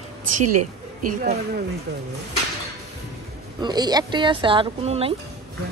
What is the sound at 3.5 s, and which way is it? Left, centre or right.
Speech, centre.